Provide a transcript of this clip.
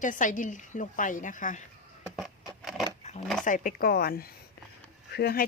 จะใส่ดินลงไปนะคะ เอานี้ใส่ไปก่อน เพื่อให้